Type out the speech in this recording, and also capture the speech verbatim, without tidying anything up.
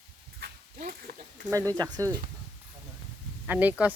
ไม่รู้จักชื่อ อันนี้ก็